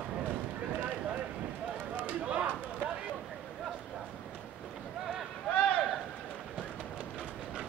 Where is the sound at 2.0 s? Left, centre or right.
Right.